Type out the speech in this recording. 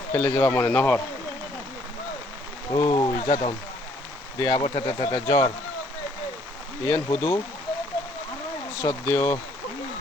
Pele jeba mone no hor. Ui jadon. Degabo tete tete jor. Iyen hudu sroddheyo.